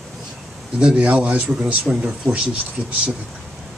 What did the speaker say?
And then the Allies were going to swing their forces to the Pacific.